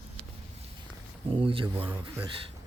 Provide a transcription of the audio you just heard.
ওই যে বরফের।